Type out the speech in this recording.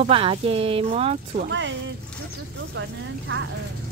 Bà chị muốn chuột.